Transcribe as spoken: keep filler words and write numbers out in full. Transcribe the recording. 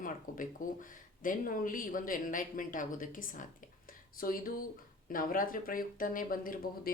ಮಾಡ್ಕೋಬೇಕು. Then only ಈ ಒಂದು ಎನ್ಲೈಟ್ಮೆಂಟ್ ಆಗೋದಕ್ಕೆ ಸಾಧ್ಯ. ಸೊ ಇದು ನವರಾತ್ರಿ ಪ್ರಯುಕ್ತನೇ ಬಂದಿರಬಹುದೇ.